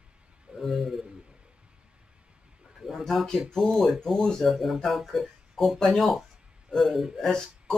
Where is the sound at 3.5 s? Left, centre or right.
Centre.